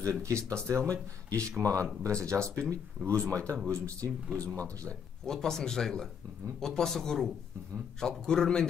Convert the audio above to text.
Кесіп тастай алмайды, ешкім маған бір нәрсе жазып бермейді. Өзім айтамын, өзім істеймін, өзім монтаждаймын. Отбасыңыз жайлы, отбасы құру, жалпы көрермен.